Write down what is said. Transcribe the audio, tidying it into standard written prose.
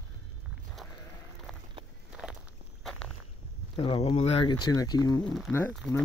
Pero vamos a dejar que echen aquí una.